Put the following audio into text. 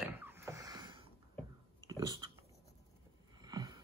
Just.